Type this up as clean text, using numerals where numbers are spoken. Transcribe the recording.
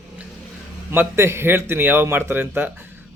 ಮತ್ತೆ ಹೇಳ್ತೀನಿ ಯಾವಾಗ ಮಾಡ್ತಾರೆ ಅಂತ.